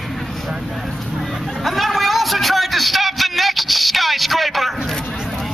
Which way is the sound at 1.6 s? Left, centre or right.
Centre.